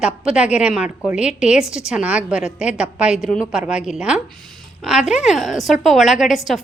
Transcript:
ದಪ್ಪದಾಗೇ ಮಾಡ್ಕೊಳ್ಳಿ, ಟೇಸ್ಟ್ ಚೆನ್ನಾಗಿ ಬರುತ್ತೆ. ದಪ್ಪ ಇದ್ರೂ ಪರವಾಗಿಲ್ಲ, ಆದರೆ ಸ್ವಲ್ಪ ಒಳಗಡೆ ಸ್ಟಫ್.